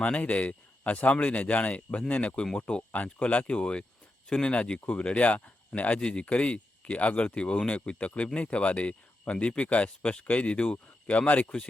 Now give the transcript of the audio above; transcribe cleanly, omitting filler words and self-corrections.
નહીં રહે. આ સાંભળીને જાણે બંનેને કોઈ મોટો આંચકો લાગ્યો હોય. સુનૈનાજી ખૂબ રડ્યા અને આજીજી કરી કે આગળથી વહુને કોઈ તકલીફ નહીં થવા દે. પણ દીપિકાએ સ્પષ્ટ કહી દીધું કે અમારી ખુશી.